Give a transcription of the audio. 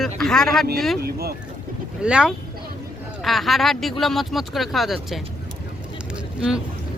হাড় হাড্ডি লেও, হাড় হাড্ডিগুলো মচমচ করে খাওয়া যাচ্ছে।